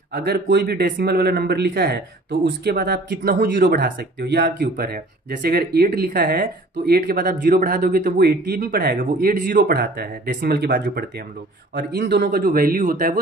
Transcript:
अगर कोई भी डेसिमल वाला नंबर लिखा है तो उसके बाद आप कितना हो जीरो बढ़ा सकते हो, ये आपके ऊपर है। जैसे अगर 8 लिखा है तो 8 के बाद आप जीरो बढ़ा दोगे तो वो 80 नहीं पढ़ाएगा, वो 80 पढ़ाता है डेसिमल के बाद जो पढ़ते हैं हम लोग। और इन दोनों का जो वैल्यू होता है वो